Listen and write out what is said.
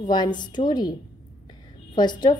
One story. First of